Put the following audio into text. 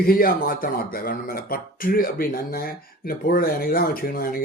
மாற்றணும். அதை வேணும் மேலே பற்று அப்படின்னு என்ன? இந்த பொருளை எனக்கு தான் வச்சுக்கணும், எனக்கு.